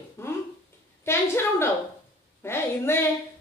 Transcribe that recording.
ടെൻഷനുണ്ടാവും. ഇന്ന്.